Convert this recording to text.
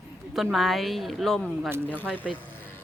ต้นไม้ร่มก่อนเดี๋ยวค่อยไป